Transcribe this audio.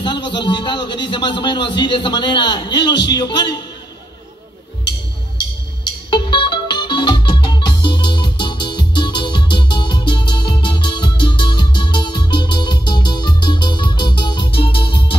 Algo solicitado que dice más o menos así, de esta manera: Ñelo Shiyokani.